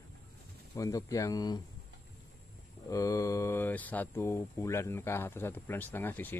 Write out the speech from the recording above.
Untuk yang 1 bulan kah atau 1 bulan setengah di sini.